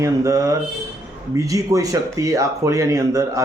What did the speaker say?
અંદર બીજી કોઈ શક્તિ આ ખોળિયાની અંદર.